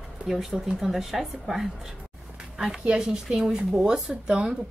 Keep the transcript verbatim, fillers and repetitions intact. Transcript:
E eu estou tentando achar esse quadro. Aqui a gente tem o esboço, então, do